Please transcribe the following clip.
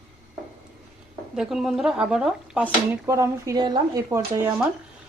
দেখুন বন্ধুরা, আবারও 5 মিনিট পর আমি ফিরে এলাম। এই পর্যায়ে আমার